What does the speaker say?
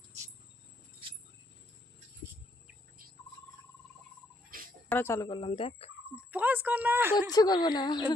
আরো চালু করলাম, দেখ। পজ কর না। কিচ্ছু করবো না।